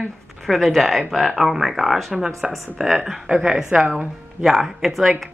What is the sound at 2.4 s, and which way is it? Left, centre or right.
Speech, centre.